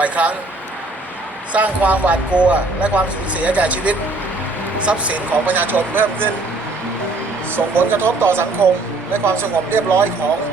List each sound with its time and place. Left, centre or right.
0.0 s speech: right
1.5 s speech: right
5.5 s speech: right
7.5 s speech: right
9.1 s speech: right